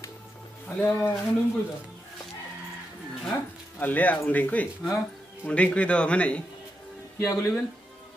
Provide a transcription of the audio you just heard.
Aleya unding kui do? Ha? Aleya unding kui? Ha. Unding kui do menai. Kiya guli ben?